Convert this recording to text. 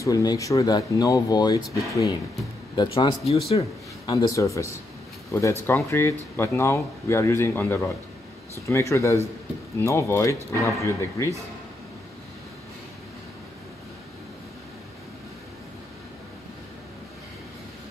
Will make sure that no voids between the transducer and the surface, whether it's concrete, but now we are using on the rod. So to make sure there's no void, we have to use the grease.